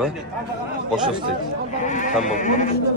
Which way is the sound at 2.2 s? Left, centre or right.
Left.